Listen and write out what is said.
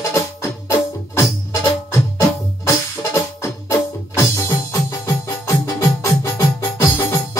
(no speech)